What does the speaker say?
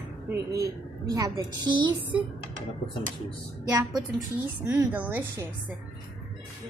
We have the cheese. Gonna put some cheese. Yeah, put some cheese. Delicious.